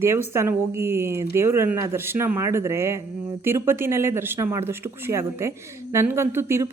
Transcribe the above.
ದೇವಸ್ಥಾನ ಹೋಗಿ ದೇವರನ್ನು ದರ್ಶನ ಮಾಡಿದ್ರೆ ತಿರುಪತಿನಲ್ಲೇ ದರ್ಶನ ಮಾಡಿದಷ್ಟು ಖುಷಿ ಆಗುತ್ತೆ ನನಗಂತೂ.